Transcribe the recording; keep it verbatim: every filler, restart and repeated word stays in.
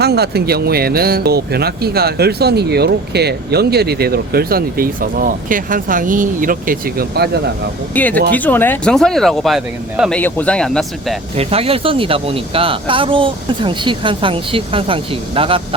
상 같은 경우에는 또 변압기가 결선이 이렇게 연결이 되도록 결선이 돼 있어서 이렇게 한 상이 이렇게 지금 빠져나가고, 이게 이제 기존의 구성선이라고 봐야 되겠네요. 그러면 이게 고장이 안 났을 때 델타 결선이다 보니까 따로 한 상씩 한 상씩 한 상씩 나갔다.